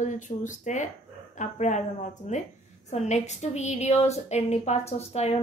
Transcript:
చూస్తే అప్పుడే అర్థమవుతుంది. So next videos ఎన్ని పార్ట్స్ వస్తాయో.